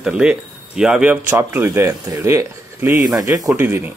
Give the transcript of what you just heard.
ಅಲ್ಲಿ ಯಾವ್ಯಾವ ಚಾಪ್ಟರ್ ಇದೆ ಅಂತ ಹೇಳಿ ಕ್ಲೀನಾಗಿ ಕೊಟ್ಟಿದ್ದೀನಿ.